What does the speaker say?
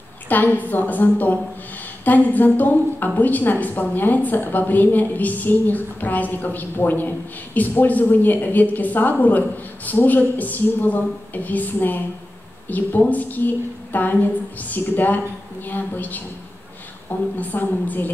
Танец зонтом. Танец зонтом обычно исполняется во время весенних праздников в Японии. Использование ветки сакуры служит символом весны. Японский танец всегда необычен. Он на самом деле.